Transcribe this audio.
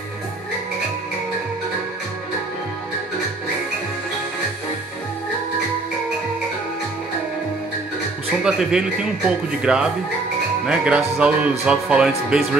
O som da TV ele tem um pouco de grave, né, graças aos alto-falantes Bass.